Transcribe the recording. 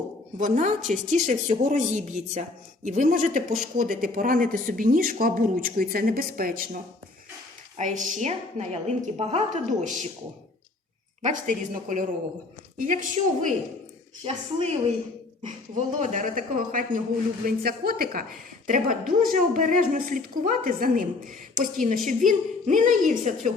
Вона частіше всього розіб'ється. І ви можете пошкодити, поранити собі ніжку або ручку, і це небезпечно. А ще на ялинці багато дощику. Бачите, різнокольорового. І якщо ви щасливий володар такого хатнього улюбленця котика, треба дуже обережно слідкувати за ним постійно, щоб він не наївся цього.